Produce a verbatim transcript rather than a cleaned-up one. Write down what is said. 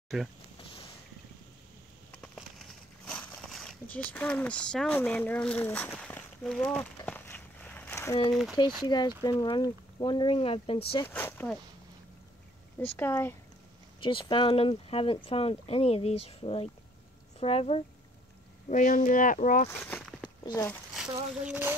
Okay. I just found the salamander under the, the rock. And in case you guys been run wondering, I've been sick, but this guy, just found him. Haven't found any of these for like forever. Right under that rock, there's a frog under there.